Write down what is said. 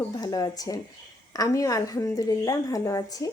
খুব ভালো আছেন। আমিও আলহামদুলিল্লাহ ভালো আছি।